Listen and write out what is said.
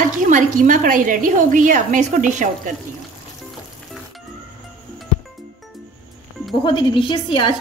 आज की हमारी कीमा कढ़ाई रेडी हो गई है। अब मैं इसको डिश आउट करती हूँ। बहुत ही डिलीशियस सी आज।